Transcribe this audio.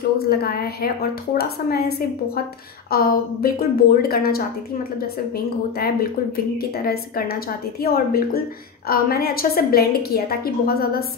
Close लगाया है और थोड़ा सा मैं इसे बहुत बिल्कुल बोल्ड करना चाहती थी, मतलब जैसे विंग होता है बिल्कुल विंग की तरह से करना चाहती थी और बिल्कुल मैंने अच्छा से ब्लेंड किया ताकि बहुत ज़्यादा।